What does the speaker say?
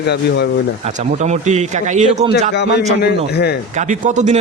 গাভী হবে না। আচ্ছা, মোটামুটি কাকা এরকম জাতমান সম্পূর্ণ গাভী কতদিনের?